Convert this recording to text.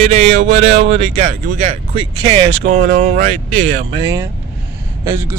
Payday or whatever. We got quick cash going on right there, man. As you can